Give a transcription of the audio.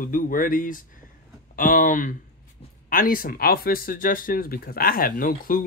Do wear these. I need some outfit suggestions because I have no clue.